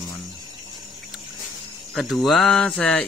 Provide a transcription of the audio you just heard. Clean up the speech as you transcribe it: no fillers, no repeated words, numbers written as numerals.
Kedua, saya